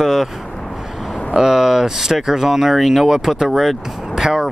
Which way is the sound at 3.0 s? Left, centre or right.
Centre.